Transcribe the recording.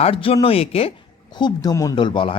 তার জন্য একে ক্ষুব্ধমণ্ডল বলা হয়।